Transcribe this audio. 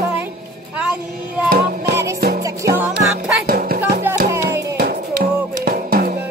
I need a medicine to cure my pain, 'cause the pain is growing.